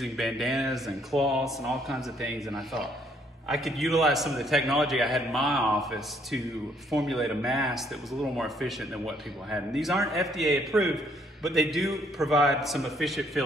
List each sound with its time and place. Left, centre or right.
0.0 s speech: centre